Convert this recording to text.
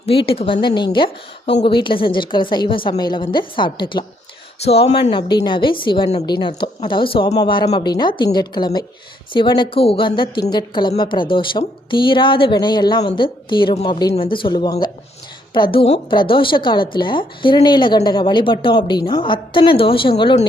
வீட்டுக்கு வந்து நீங்கள் உங்கள் வீட்டில் செஞ்சுருக்கிற சைவ சமையலை வந்து சாப்பிட்டுக்கலாம். சோமன் அப்படின்னாவே சிவன் அப்படின்னு அர்த்தம். அதாவது சோமவாரம் அப்படின்னா திங்கட்கிழமை. சிவனுக்கு உகந்த திங்கட்கிழமை பிரதோஷம் தீராத வினையெல்லாம் வந்து தீரும் அப்படின்னு வந்து சொல்லுவாங்க. அதுவும் பிரதோஷ காலத்தில் திருநீலகண்டனை வழிபட்டோம் அப்படின்னா அத்தனை தோஷங்களும்.